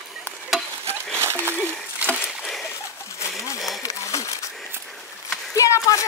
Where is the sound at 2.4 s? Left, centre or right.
Centre.